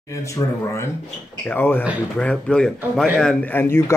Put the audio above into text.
Answer in a rhyme. Yeah, oh, that'll be brilliant. Okay. And you've got.